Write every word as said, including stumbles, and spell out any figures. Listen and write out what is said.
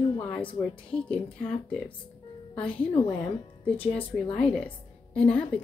Wives were taken captives, Ahinoam the Jezreelitess and Abigail.